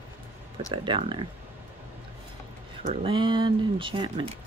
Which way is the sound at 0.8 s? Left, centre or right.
Centre.